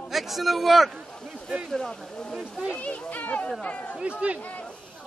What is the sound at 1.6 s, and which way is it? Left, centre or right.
Speech, centre.